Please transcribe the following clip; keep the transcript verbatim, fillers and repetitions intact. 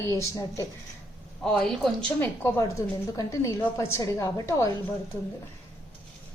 చేసినట్టే. ఆయిల్ కొంచెం ఎక్కువ పడుతుంది, ఎందుకంటే నిల్వ పచ్చడి కాబట్టి ఆయిల్ పడుతుంది.